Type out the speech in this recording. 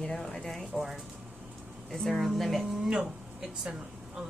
A day, or is there a limit? No, it's an.